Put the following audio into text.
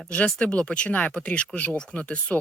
Вже стебло починає потрішку жовкнути,